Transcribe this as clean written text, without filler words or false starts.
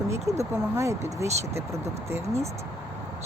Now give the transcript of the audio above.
Який допомагає підвищити продуктивність.